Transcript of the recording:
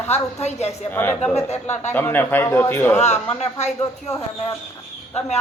સારું થઈ જાય છે, ભલે ગમે તેટલા ટાઈમ. તમને ફાયદો થયો. હા, મને ફાયદો થયો છે ને તમે.